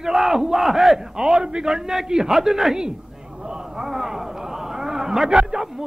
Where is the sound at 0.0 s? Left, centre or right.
Centre.